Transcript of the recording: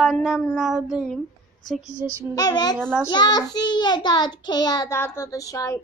Annemlerdeyim. 8 yaşındayım. Evet. Yalan söyleme. Yasin yeter arkadaşlar.